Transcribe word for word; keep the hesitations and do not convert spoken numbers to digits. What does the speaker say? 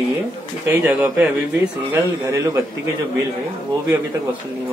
है कि कई जगह पे अभी भी सिंगल घरेलू बत्ती के जो बिल है वो भी अभी तक वसूल नहीं।